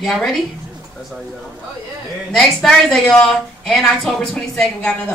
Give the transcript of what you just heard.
Y'all ready? That's all you got. Oh, yeah. Next Thursday, y'all, and October 22nd, we got another.